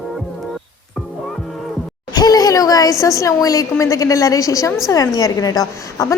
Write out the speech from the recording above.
Hello hello guys, അസ്സലാമു അലൈക്കും. എന്തൊക്കെയുണ്ട് എല്ലാവരും വിശേഷം? സുഖമാണെന്ന് വിചാരിക്കണം കേട്ടോ. അപ്പം.